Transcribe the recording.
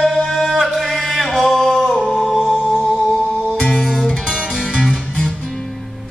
Его.